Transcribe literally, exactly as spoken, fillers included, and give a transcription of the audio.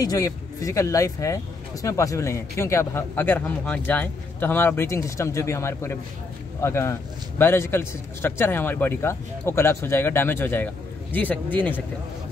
जो ये physical life है उसमें पॉसिबल नहीं है, क्योंकि अब अगर हम वहाँ जाएँ तो हमारा ब्रीथिंग सिस्टम, जो भी हमारे पूरे बायोलॉजिकल स्ट्रक्चर है हमारी बॉडी का, वो कोलैप्स हो जाएगा, डैमेज हो जाएगा, जी सक जी नहीं सकते।